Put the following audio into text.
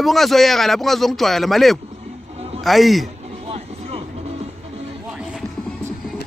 Ungazoyeka lapho, ungazongijwayela Malebo. Hayi.